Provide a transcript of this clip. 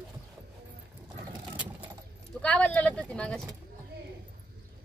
तू काय बोललेलं होती मागाशी?